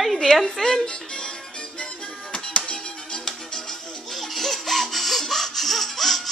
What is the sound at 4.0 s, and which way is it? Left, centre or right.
Music, centre.